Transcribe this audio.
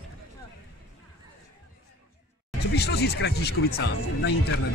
Co by šlo říct Kratiškovicám na internet?